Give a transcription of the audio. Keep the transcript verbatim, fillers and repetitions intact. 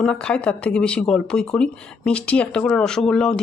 না খাই তার থেকে বেশি গল্পই করি। মিষ্টি একটা করে রসগোল্লাও।